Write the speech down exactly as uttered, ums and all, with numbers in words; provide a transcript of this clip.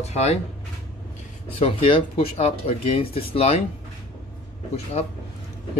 Tie. So here, push up against this line, push up.